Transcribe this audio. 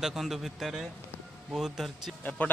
ଦେଖନ୍ତୁ, ଭିତରେ ବହୁତ ଧରିଛି ଏପଟେ।